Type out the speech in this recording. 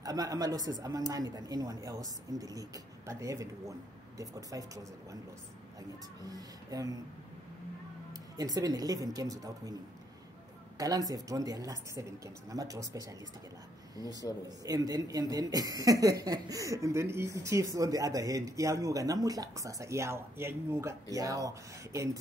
Ama losses amancane than anyone else in the league, but they haven't won. They've got five draws and one loss, angithi? And 7 11 games without winning. Gallants have drawn their last seven games. Ngama-draw specialist ke la. New Swallows. And then i-Chiefs on the other hand iyanyuka namuhla, kusasa iyawa, iyanyuka, iyawa, and.